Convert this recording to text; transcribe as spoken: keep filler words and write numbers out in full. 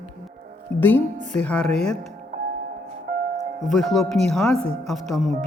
Дим сигарет, вихлопні гази автомобілів.